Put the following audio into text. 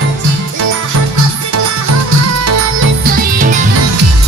(no speech)